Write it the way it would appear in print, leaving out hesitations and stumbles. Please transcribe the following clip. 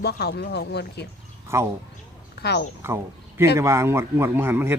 บ่เข้าบ่เข้างวดเกี่ยว เข้า เข้า เข้าเพียงแต่ว่างวดมื้อหันมันเฮ็ด